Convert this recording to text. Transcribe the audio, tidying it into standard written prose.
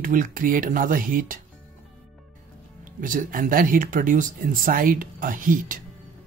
Will create another heat, and that heat produced inside a heat.